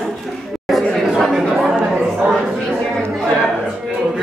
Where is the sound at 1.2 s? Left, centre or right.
Centre.